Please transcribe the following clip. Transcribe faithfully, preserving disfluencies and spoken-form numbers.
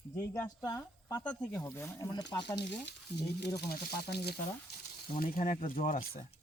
যেই গাছটা পাতা থেকে হবে, এমন একটা পাতা নিবে, এই এরকম একটা পাতা নিবে তারা, যেমন এখানে একটা জ্বর আছে।